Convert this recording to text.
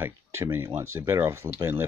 Take too many at once. They're better off being left.